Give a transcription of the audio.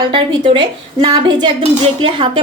চালটার ভিতরে না ভেজে একদম ডিরেক্টলি হাতে।